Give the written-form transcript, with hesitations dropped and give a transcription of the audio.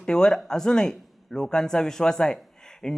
गोष्टीवर अजूनही लोकांचा विश्वास आहे.